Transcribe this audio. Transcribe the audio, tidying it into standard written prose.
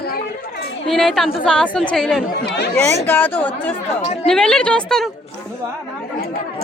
నేనైతే అంత సాహసం చేయలేను. ఏం కాదు, వచ్చేస్తావు. నువ్వు వెళ్ళి చూస్తాను.